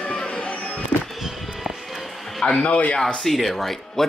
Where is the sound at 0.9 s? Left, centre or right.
Right.